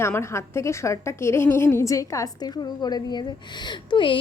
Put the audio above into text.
আমার হাত থেকে শার্টটা কেড়ে নিয়ে নিজেই কাচতে শুরু করে দিয়েছে। তো এই।